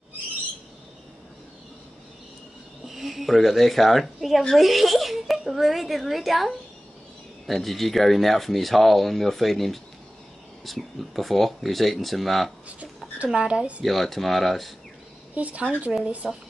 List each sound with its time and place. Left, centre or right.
2.9 s speech: centre
13.3 s speech: centre
13.8 s speech: centre
15.3 s speech: right
16.2 s speech: centre